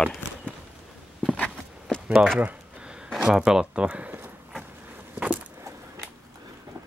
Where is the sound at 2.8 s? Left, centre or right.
Centre.